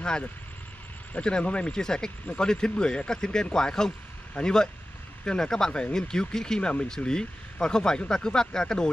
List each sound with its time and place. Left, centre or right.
1.1 s speech: left